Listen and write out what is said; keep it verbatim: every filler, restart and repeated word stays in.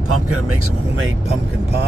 Pumpkin and make some homemade pumpkin pie.